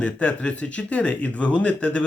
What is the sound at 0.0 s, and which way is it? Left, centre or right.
Speech, left.